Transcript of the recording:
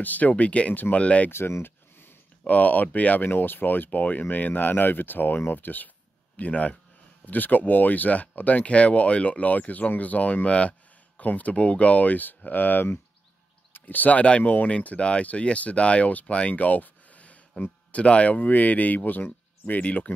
Still be getting to my legs, and I'd be having horseflies biting me and that. And over time, I've just, you know, I've just got wiser. I don't care what I look like as long as I'm comfortable, guys. It's Saturday morning today. So yesterday I was playing golf, and today I really wasn't really looking